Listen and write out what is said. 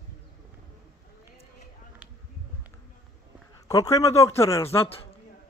Koliko ima doktora, jel znate?